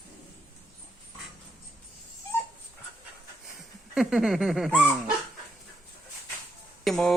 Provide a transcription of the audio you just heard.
Mo.